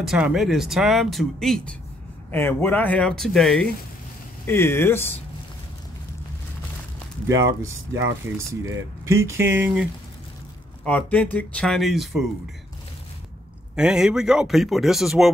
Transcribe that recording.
Time. It is time to eat. And what I have today is, y'all can't see that, Peking authentic Chinese food. And here we go, people. This is what